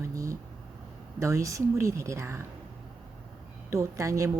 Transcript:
너희 식물이 되리라. 또 땅의.